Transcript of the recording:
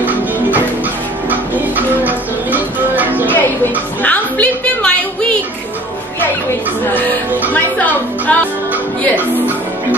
Where are you going to? I'm flipping my wig. Where are you going to? Myself. Yes.